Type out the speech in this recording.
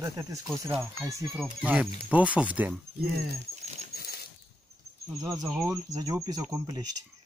That is Kosra. I see from far. Yeah, both of them. Yeah. So the job is accomplished.